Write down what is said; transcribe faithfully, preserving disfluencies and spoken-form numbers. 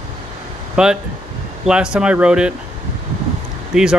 But last time I rode it, these are.